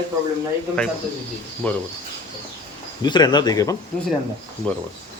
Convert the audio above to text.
Problem नाही, एकदम शांत स्थिती. बरोबर. दुसऱ्यांदा होते का पण? दुसऱ्यांदा. बरोबर.